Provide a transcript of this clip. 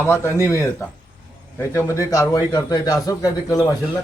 कामात अनियमितता त्याच्यामध्ये कारवाई करता येते, असंच काय ते कलम असेल ना.